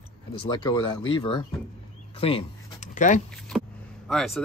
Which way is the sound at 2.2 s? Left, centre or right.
Left.